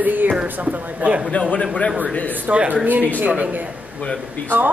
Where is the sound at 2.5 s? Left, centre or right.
Right.